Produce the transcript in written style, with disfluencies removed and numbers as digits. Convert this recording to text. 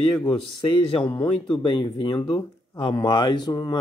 Amigos, sejam muito bem-vindos a mais uma